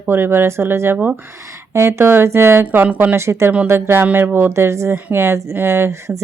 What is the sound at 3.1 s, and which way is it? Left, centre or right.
A woman's voice, right.